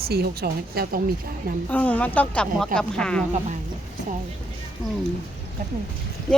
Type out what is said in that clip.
462 เจ้าต้องมี 9 นำ มันต้องกลับหัวกลับหาง กลับหัวกลับหาง ใช่ แป๊บนึง